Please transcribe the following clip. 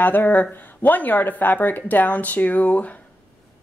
Gather 1 yard of fabric down to